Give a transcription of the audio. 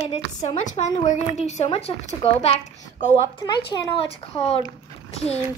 And it's so much fun. We're going to do so much to go up to my channel. It's called Team.